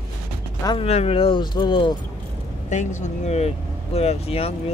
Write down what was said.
I remember those little things when I was young.